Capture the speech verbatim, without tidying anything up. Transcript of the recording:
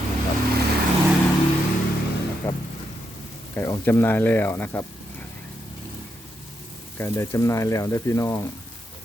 นะครับ นะครับ ไก่ออกจำหน่ายแล้วนะครับ ไก่ได้จำหน่ายแล้วได้อพี่น้อง